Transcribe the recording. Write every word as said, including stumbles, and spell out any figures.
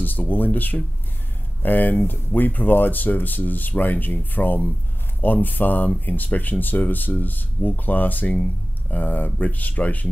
The wool industry, and we provide services ranging from on-farm inspection services, wool classing, uh, registration.